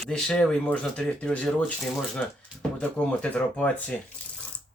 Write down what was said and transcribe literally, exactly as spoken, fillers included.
Дешевий, можна три- трьохзірочний, можна у такому тетрапаці.